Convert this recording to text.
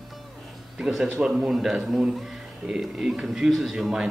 Because that's what moon does. Moon, it confuses your mind.